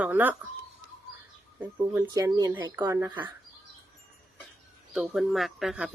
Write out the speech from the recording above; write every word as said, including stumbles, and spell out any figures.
องเนาะ ให้ปูเพิ่นเขียนเน้นให้ก่อนนะคะ ตัวเพิ่นมักนะคะ